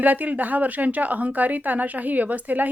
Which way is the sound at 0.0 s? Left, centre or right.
Right.